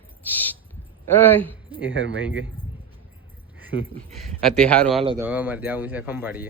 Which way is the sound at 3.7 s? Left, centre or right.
Left.